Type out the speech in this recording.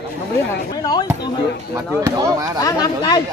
Không biết hả? Mới nói tôi mà chưa đủ má đã 5 cây.